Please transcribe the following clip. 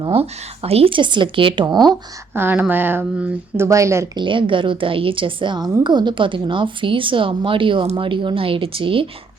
ஐஹெச்எஸ்ல கேட்டோம். நம்ம துபாயில் இருக்கு இல்லையா கரூத் ஐஹெச்எஸ், அங்கே வந்து பார்த்திங்கன்னா ஃபீஸு அம்மாடியோ அம்மாடியோன்னு ஆயிடுச்சு.